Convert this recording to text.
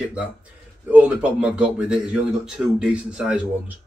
That. The only problem I've got with it is you only got two decent sized ones.